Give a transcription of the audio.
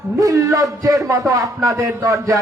নির্লজ্জের মতো আপনাদের দরজায়।